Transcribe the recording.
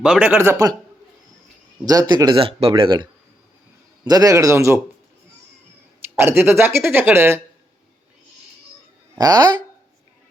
बाबड्याकडे जा, पळ जा तिकडे, जा बाबड्याकडे जा, त्याकडे जाऊन झोप. अरे तिथं जा की त्याच्याकडे. हा.